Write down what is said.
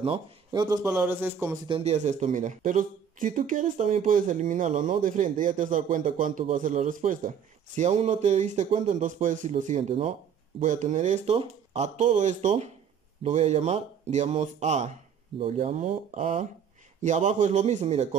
¿No? En otras palabras, es como si tendrías esto, mira. Pero si tú quieres también puedes eliminarlo, ¿no? De frente, ya te has dado cuenta cuánto va a ser la respuesta. Si aún no te diste cuenta, entonces puedes decir lo siguiente, ¿no? Voy a tener esto. A todo esto lo voy a llamar, digamos, A. Lo llamo A. Y abajo es lo mismo, mira.